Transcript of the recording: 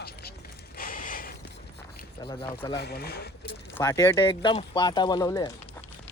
चला जाऊ, चला आपण. पाटे वाटे एकदम पाटा बनवले.